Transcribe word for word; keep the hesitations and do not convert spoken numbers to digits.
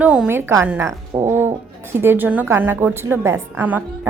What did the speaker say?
ওমের কান্না, ও খিদের জন্য কান্না করছিল। ব্যাস, আমার।